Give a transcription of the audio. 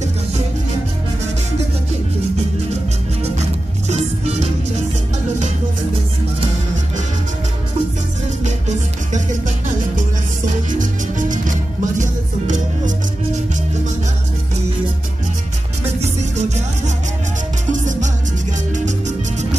De Cachelia, de Caché gentil, tus pupilas a lo lejos desparraman dulces reflejos que agentan al corazón. María del Socorro, Tamara Mejía, Mestiza y Collada, Dulce Madrigal.